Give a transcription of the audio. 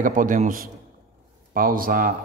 Podemos pausar.